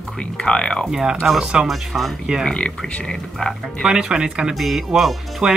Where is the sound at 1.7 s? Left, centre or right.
Centre.